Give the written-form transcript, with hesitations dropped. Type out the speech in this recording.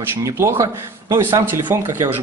Очень неплохо. Ну и сам телефон, как я уже